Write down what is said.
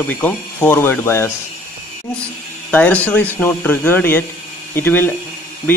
Become forward bias. Since thyristor is not triggered yet, it will be